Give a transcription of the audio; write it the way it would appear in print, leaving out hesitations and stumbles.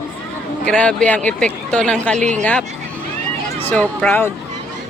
Grabe ang epekto ng Kalingap. So proud.